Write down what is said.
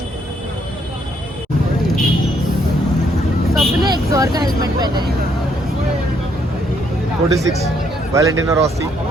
सबने एक्सॉर का हेलमेट पहना है। 46 Valentino Rossi.